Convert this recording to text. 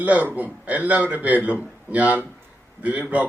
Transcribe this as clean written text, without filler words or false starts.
എല്ലാവർക്കും എല്ലാവരുടെ പേരിലും ഞാൻ ദിലീപ്.